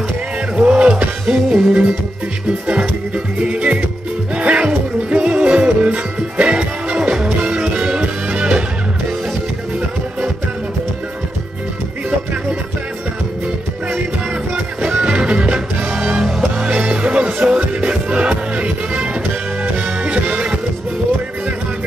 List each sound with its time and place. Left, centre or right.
0.6 s music: right
3.3 s music: right
15.0 s music: right